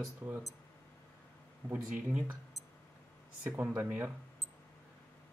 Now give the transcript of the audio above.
Существует будильник, секундомер.